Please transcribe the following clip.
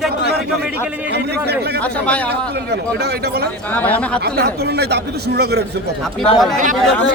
তোমরা কেউ মেডিকেলে নিয়ে যেতে পারবে। আচ্ছা ভাই, এটা বলেন। না ভাই, আমি হাত তুলি হাত তোলেন নাই তো, আপনি তো শুরু করে দিয়েছেন কথা। আপনি বলেন।